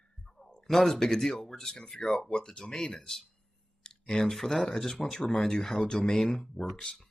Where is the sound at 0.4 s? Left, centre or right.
Centre.